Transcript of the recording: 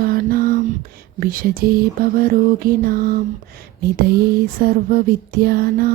భిషజే భవరోగిణాం నిధయే సర్వవిద్యానాం.